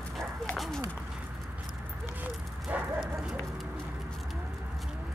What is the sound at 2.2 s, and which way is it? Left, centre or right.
Bow-wow, right.